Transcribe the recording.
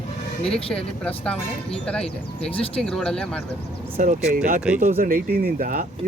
ನಿರೀಕ್ಷೆಯಲ್ಲಿ ಪ್ರಸ್ತಾವನೆ ಈ ಥರ ಇದೆ, ಎಕ್ಸಿಸ್ಟಿಂಗ್ ರೋಡಲ್ಲೇ ಮಾಡಬೇಕು. ಸರ್, ಓಕೆ, ಈಗ 2018ಇಂದ.